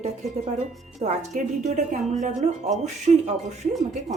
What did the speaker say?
এটা খেতে পারো। তো আজকের ভিডিওটা কেমন লাগলো অবশ্যই অবশ্যই আমাকে।